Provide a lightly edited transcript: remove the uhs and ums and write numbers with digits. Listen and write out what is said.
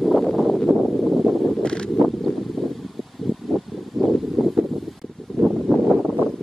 (no speech)